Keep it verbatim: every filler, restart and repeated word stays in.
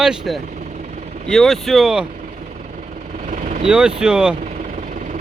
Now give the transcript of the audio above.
Бачите? І ось о. І ось о.